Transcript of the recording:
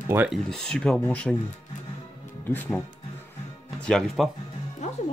Ouais, il est super bon shiny. Doucement. T'y arrives pas? Non, c'est bon.